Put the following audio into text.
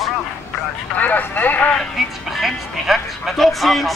2009. Het lied begint direct met Tot ziens!